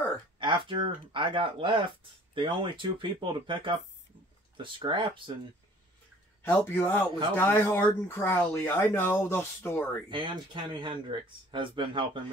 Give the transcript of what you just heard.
After I got left, the only two people to pick up the scraps and help you out was Die Hard and Crowley. I know the story. And Kenny Hendricks has been helping.